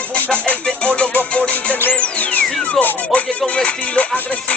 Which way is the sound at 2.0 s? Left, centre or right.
Left.